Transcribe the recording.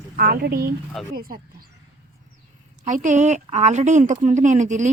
Already వేసేస్తారు. అయితే already ఇంతకుముందు నేను ఢిల్లీ.